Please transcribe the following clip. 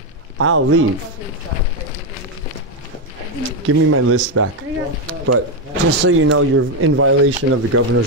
I'll leave. Give me my list back. But just so you know, you're in violation of the governor's